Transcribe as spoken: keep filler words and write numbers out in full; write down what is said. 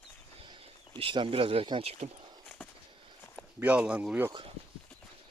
İşten biraz erken çıktım. Bir Allah'ın kulu yok.